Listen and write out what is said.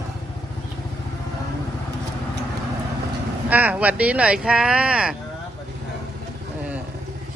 อ่ะหวัดดีหน่อยค่ะ ครับสวัสดีครับ เออ